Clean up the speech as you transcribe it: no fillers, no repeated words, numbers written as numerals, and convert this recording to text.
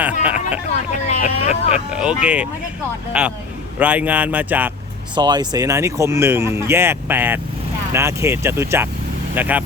ไม่ได้กอดกันแล้ว โอเค ไม่ได้กอดเลย อ้าวรายงานมาจากซอยเสนานิคม 1 แยก 8 นะเขตจตุจักรนะครับ